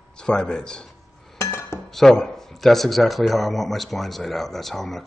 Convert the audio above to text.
It's 5/8. So that's exactly how I want my splines laid out. That's how I'm going to